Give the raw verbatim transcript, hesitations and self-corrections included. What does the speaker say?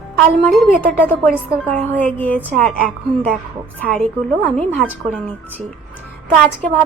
আলমারির ভেতরটা তো পরিষ্কার করা হয়ে গিয়েছে, আর এখন দেখো শাড়িগুলো আমি ভাঁজ করে নিচ্ছি। তো আজকে ভাব।